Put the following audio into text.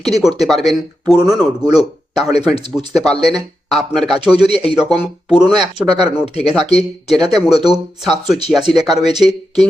বিক্রি করতে পারবেন পুরনো নোটগুলো। তাহলে ফ্রেন্ডস বুঝতে পারলেন, আপনার কাছেও যদি এই রকম পুরনো 100 টাকার নোট থেকে থাকে যেটাতে মূলত 786 লেখা রয়েছে।